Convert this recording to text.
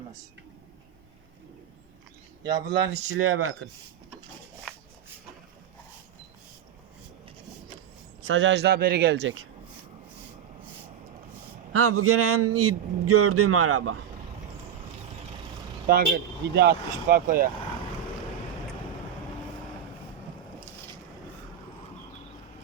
Yapılan işçiliğe bakın. Sacajda haberi gelecek. Ha bu gene en iyi gördüğüm araba. Bakın vida atmış Pako'ya.